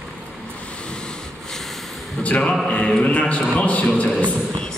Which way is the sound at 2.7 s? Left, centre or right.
Centre.